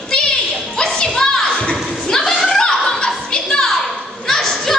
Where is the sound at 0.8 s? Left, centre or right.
Centre.